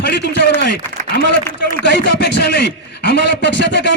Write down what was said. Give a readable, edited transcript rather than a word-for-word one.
फळी तुमच्याबरोबर आहे. आम्हाला तुमच्याकडून काहीच अपेक्षा नाही. आम्हाला पक्षाचं काम.